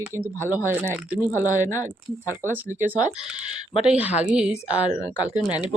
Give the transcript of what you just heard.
কিন্তু ভালো হয় না, একদমই ভালো হয় না, একদম third class leakage হয়। বাট এই হাগিস আর কালকে ম্যানি।